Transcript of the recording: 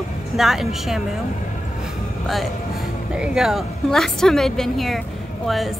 That and Shamu. But there you go. Last time I'd been here was